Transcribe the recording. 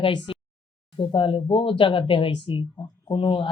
দেখাইছি, তাহলে বহু জায়গা দেখাইছি, কোনো।